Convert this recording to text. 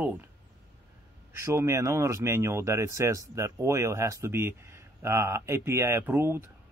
Show me an owner's manual that it says that oil has to be API approved.